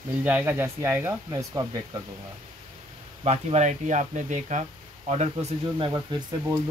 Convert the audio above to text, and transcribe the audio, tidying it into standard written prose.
मिल जाएगा, जैसे ही आएगा मैं इसको अपडेट कर दूँगा। बाकी वैरायटी आपने देखा। ऑर्डर प्रोसीजर मैं एक बार फिर से बोल दूँ।